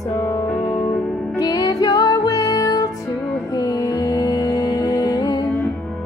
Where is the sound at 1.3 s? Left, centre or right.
Left.